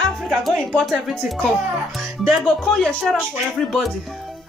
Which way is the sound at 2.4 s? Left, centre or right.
Left.